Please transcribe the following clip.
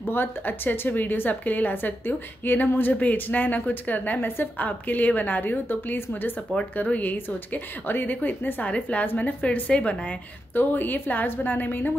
बहुत अच्छे अच्छे वीडियोस आपके लिए ला सकती हूँ। ये ना मुझे बेचना है ना कुछ करना है, मैं सिर्फ आपके लिए बना रही हूँ, तो प्लीज़ मुझे सपोर्ट करो यही सोच के। और ये देखो इतने सारे फ्लावर्स मैंने फिर से बनाए, तो ये फ्लावर्स बनाने में ही ना।